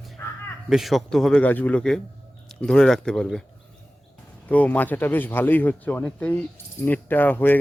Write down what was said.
বেশ শক্তভাবে গাছগুলোকে ধরে রাখতে পারবে। তো মাচাটা বেশ ভালোই হচ্ছে, অনেকটাই নেটটা হয়ে।